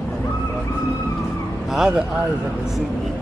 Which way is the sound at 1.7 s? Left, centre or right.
Centre.